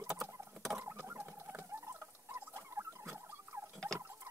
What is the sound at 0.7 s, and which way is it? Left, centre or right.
Rodents, right.